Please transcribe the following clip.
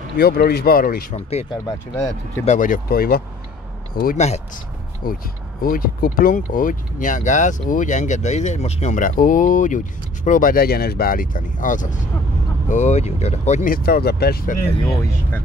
Jobbról is, balról is van. Péter bácsi vezet, úgyhogy be vagyok tojva. Úgy mehetsz. Úgy. Úgy, kuplung, úgy, gáz, úgy, engedd a izét, most nyom rá. Úgy, úgy. Most próbáld egyenesbe állítani. Azaz. Úgy, úgy, oda. Hogy mész te haza Pestre, te jó Isten?